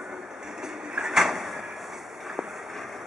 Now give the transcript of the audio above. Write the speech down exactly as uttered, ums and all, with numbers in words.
(no speech)